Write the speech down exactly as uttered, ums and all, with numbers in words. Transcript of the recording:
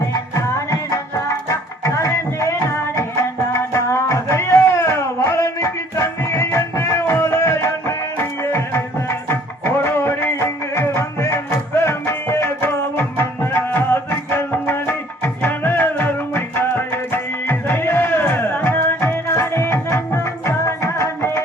நானே நன்னானா நானே நானே நன்னானா. ஐயா, வாழனுக்கு தண்ணி என்று ஓலை என்று நீ எழுத ஓடோடி இங்கு வந்தேன் முத்தமியே கோபம் என்ன ஆசை கண்மணி எனதருமை நாயகி. ஐயா. தானானே நானே நன்னம் தானானே.